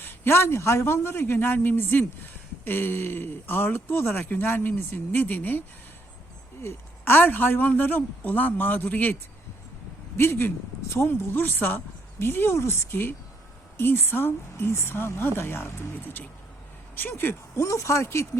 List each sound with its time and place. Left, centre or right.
0.0 s speech: left
6.6 s speech: left
10.2 s speech: left
17.5 s speech: left